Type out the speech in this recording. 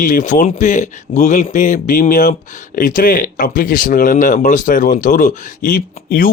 ಇಲ್ಲಿ PhonePe, Google pay, Bhim app, ಇತರೆ ಅಪ್ಲಿಕೇಶನ್ಗಳನ್ನು ಬಳಸ್ತಾ ಇರುವಂಥವರು ಈ.